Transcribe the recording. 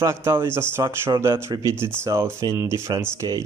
Fractal is a structure that repeats itself in different scales.